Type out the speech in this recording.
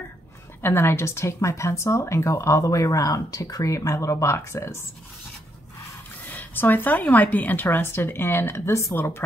And then I just take my pencil and go all the way around to create my little boxes. So I thought you might be interested in this little